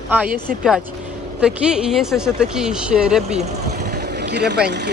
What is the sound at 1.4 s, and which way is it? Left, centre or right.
Speech, centre.